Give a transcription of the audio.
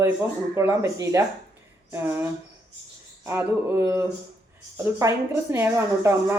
പോയപ്പം ഉൾക്കൊള്ളാൻ പറ്റിയില്ല. അത് ഭയങ്കര സ്നേഹമാണ് കേട്ടോ അമ്മ.